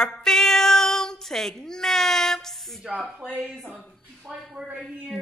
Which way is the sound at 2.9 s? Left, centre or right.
Centre.